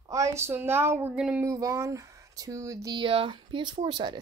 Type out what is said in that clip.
Alright, so now we're gonna move on to the PS4 side of